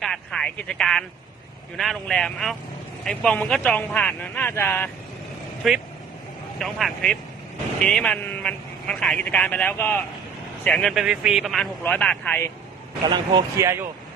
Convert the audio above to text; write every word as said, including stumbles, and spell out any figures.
กาศขายกิจการ อยู่หน้าโรงแรม เอ้า ไอ้ปองมันก็จองผ่านนะน่าจะทริป จองผ่านทริป ทีนี้มันมันมันขายกิจการไปแล้วก็เสียเงินไปฟรีๆประมาณ หกร้อย บาทไทยกำลังโทรเคลียร์อยู่